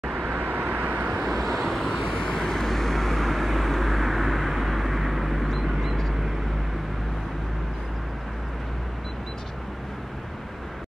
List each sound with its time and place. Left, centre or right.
0.1 s vehicle: right
1.3 s vehicle: centre